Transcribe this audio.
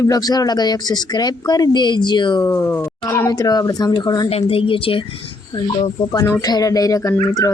Blog સારો લાગે તો એક સબસ્ક્રાઈબ કરી દેજો. ચાલો મિત્રો, આપણે થાંભલી ખોલવાનો ટાઈમ થઈ ગયો છે અને તો પપ્પાને ઉઠાડ્યા ડાયરેક્ટ. અને મિત્રો.